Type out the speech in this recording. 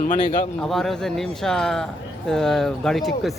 মানে আবার ওই যে নিমসা গাড়ি ঠিক করছে।